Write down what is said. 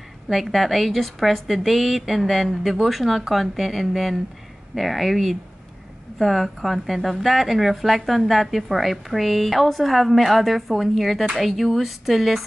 Like that, I just press the date and then the devotional content, and then there I read the content of that and reflect on that before I pray. I also have my other phone here that I use to listen.